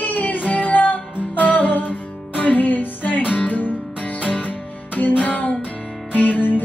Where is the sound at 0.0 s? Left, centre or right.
Left.